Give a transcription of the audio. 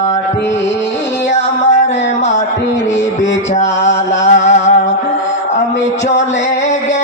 মাটি আমার মাটির বিছানা, আমি চলে।